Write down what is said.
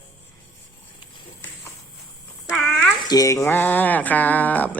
3 เก่งมากครับ